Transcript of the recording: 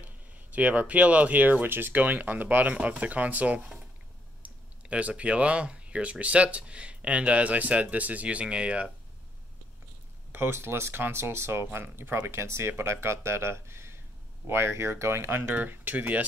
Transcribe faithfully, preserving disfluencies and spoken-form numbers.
So we have our P L L here, which is going on the bottom of the console. There's a P L L, here's reset, and uh, as I said, this is using a uh, postless console, so I don't, you probably can't see it, but I've got that uh, wire here going under to the S.